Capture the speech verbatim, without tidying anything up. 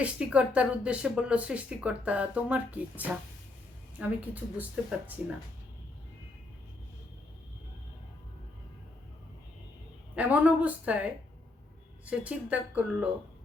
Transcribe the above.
সৃষ্টিকর্তার উদ্দেশ্যে বলল, সৃষ্টিকর্তা তোমার কি ইচ্ছা, আমি কিছু বুঝতে পারছি না। এমন অবস্থায় সে চিন্তা করলো।